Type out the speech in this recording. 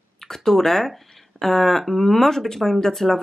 które może być moim docelowym.